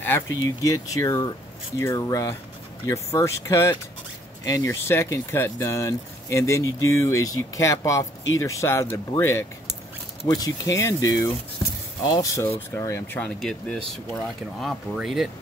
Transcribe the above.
After you get your first cut and your second cut done, and then you do is you cap off either side of the brick. What you can do also, sorry, I'm trying to get this where I can operate it.